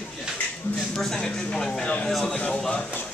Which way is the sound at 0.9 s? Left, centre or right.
Centre.